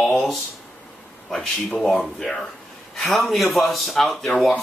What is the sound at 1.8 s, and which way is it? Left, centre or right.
Speech, centre.